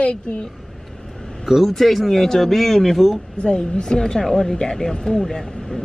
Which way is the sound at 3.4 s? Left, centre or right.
Left.